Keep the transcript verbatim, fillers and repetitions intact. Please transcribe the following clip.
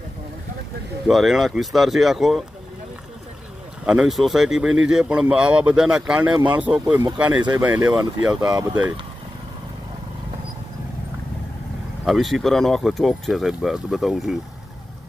જો આ રહેણાંક વિસ્તાર છે આખો, આ નવી સોસાયટી બની છે, પણ આવા બધાના કારણે માણસો કોઈ મકાને સાહેબ અહીં લેવા નથી આવતા. આ બધા આ વીસીપરાનો આખો ચોક છે સાહેબ, બતાવું છું.